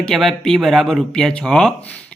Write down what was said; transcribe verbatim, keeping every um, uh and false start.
કહેવાય પી બરાબર રૂપિયા છ.